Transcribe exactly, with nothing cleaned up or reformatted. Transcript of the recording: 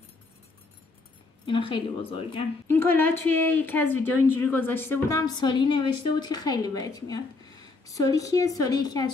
اینا خیلی بزرگن. این کلاه توی یکی از ویدیو اینجوری گذاشته بودم، سولی نوشته بود که خیلی بهت میاد. سولی کیه؟ سولی یکی از.